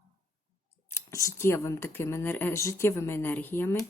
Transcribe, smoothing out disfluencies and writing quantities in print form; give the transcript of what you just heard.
Життєвими енергіями.